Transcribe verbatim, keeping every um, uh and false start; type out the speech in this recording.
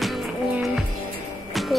Anaknya.